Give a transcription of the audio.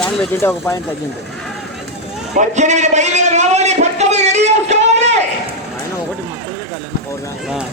పెట్టింటే ఒక పాయింట్ తగ్గింది. 18 బయలుదేరి రావాలి, 19 రెడీ చేసుకోవాలి. ఆయన ఒకటి మక్కలే కాదు పవర్ బ్యాంక్.